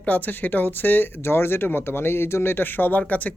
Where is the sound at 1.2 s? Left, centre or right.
Left.